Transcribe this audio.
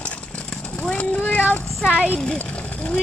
When we're outside, we